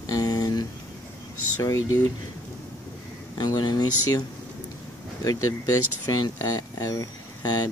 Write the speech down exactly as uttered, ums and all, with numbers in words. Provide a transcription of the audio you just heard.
And sorry, dude, I'm gonna miss you. You're the best friend I ever had.